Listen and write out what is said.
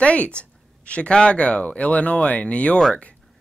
Chicago, Illinois, New York.